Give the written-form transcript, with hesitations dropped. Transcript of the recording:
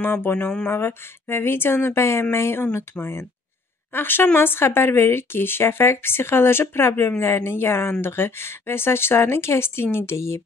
Abunə olmağı və videonu bəyənməyi unutmayın. Axşam az xəbər verir ki, Şəfəq psixoloji problemlərinin yarandığı və saçlarını kəsdiyini deyib.